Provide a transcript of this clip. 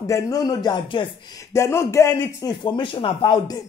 Dem no know their address. Dem no get any information about them.